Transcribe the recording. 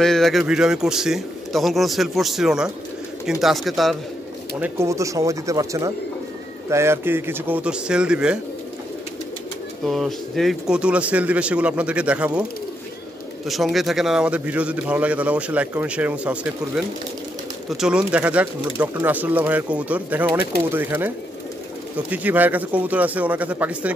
এর আগে ভিডিও আমি করছি, তখন কোনো সেল পোস্ট ছিল না, কিন্তু আজকে তার অনেক কবুতর সময় দিতে পারছে না, তাই আর কি কিছু কবুতর সেল দিবে। তো যেই কবুতরগুলো সেল দিবে সেগুলো আপনাদেরকে দেখাবো, তো সঙ্গে থাকেন। আর আমাদের ভিডিও যদি ভালো লাগে তাহলে অবশ্যই like, comment, share এবং সাবস্ক্রাইব করবেন। তো চলুন দেখা যাক ডক্টর নাসরুল্লাহ ভাইয়ের কবুতর। দেখেন অনেক কবুতর এখানে। তো কি কি ভাইয়ের কাছে কবুতর আছে, ওনার কাছে পাকিস্তানি।